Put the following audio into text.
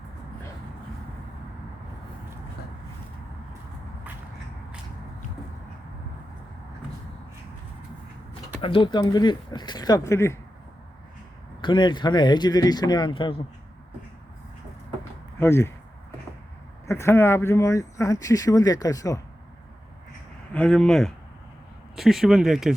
노땅들이, 틀딱들이 그네 타네. 애기들이 그네 안 타고. 여기 타는 아버지 뭐 한 70은 됐겠어. 아줌마야, 70은 됐겠어.